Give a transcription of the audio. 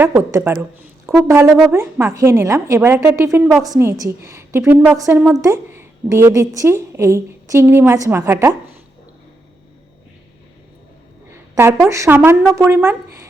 করতে পারো। খুব ভালোভাবে মাখিয়ে নিলাম। এবার একটা টিফিন বক্স নিয়েছি। টিফিন বক্সের মধ্যে দিয়ে দিচ্ছি এই চিংড়ি মাছ মাখাটা। তারপর সামান্য পরিমাণ